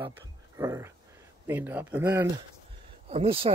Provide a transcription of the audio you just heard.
Up or leaned up. And then on this side.